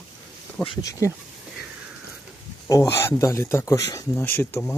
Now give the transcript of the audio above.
Трошечки. О, далі також наші томати.